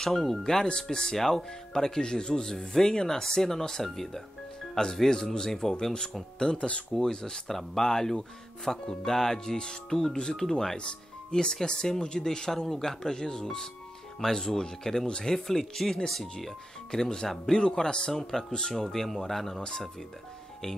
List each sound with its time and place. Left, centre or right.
0.0 s speech: centre
6.4 s speech: left
7.4 s speech: centre
11.6 s speech: centre
15.3 s speech: centre
18.9 s speech: centre
19.6 s speech: centre